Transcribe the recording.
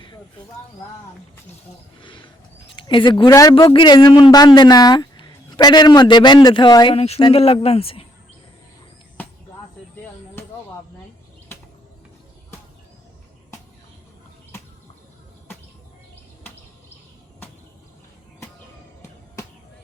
এই যে ঘোড়ার বগিরে যেমন বান্ধে না, পেটের মধ্যে বেঁধে হয়, অনেক সুন্দর লাগবানছে। গাছের দেয়াল মেলে অভাব নাই।